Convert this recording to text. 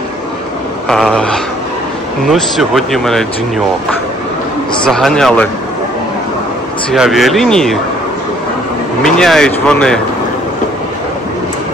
Ну, сьогодні в мене деньок. Заганяли ці авіалінії. Міняють вони.